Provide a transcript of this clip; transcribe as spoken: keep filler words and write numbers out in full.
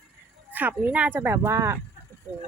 ขับนี่น่าจะแบบว่า โอ้โห